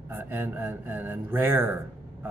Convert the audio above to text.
and rare.